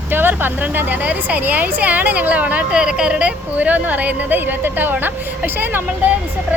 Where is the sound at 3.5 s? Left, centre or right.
Right.